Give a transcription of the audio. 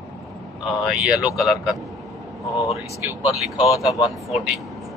Yellow colour का, और इसके ऊपर लिखा हुआ था 140।